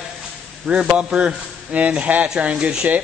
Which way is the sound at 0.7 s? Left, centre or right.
Right.